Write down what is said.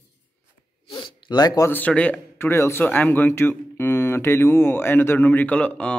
Like was yesterday, today also I am going to tell you another numerical.